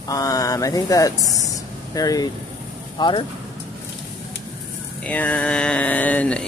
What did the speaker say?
I think that's Harry Potter. And